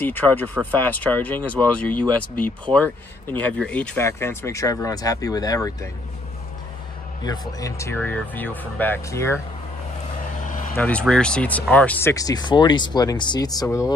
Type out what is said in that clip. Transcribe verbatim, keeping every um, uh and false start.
Charger for fast charging, as well as your U S B port. Then you have your H V A C vents, make sure everyone's happy with everything. Beautiful interior view from back here. Now these rear seats are sixty forty splitting seats, so with a little